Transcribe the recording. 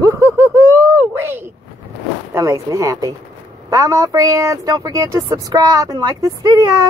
Woo-hoo-hoo-hoo-wee. That makes me happy. Bye, my friends. Don't forget to subscribe and like this video.